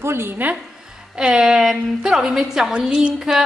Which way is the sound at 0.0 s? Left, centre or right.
Right.